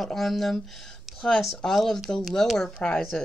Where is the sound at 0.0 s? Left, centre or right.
Centre.